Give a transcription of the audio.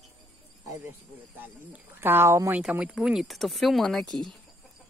Aí a cebola tá linda. Tá, ó, mãe, tá muito bonito. Tô filmando aqui.